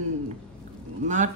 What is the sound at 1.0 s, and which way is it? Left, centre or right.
Speech, centre.